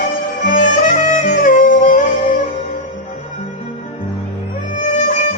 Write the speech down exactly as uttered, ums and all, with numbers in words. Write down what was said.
(no speech)